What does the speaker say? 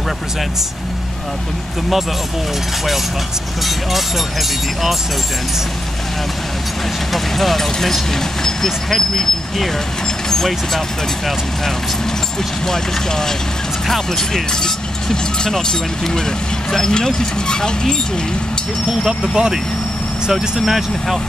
Represents the mother of all whale cuts because they are so heavy, they are so dense. As you probably heard, I was mentioning this head region here weighs about 30,000 pounds, which is why this guy, as powerful as it is, just simply cannot do anything with it. So, and you notice how easily it pulled up the body. So just imagine how